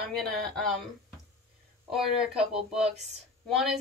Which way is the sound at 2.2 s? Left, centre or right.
Centre.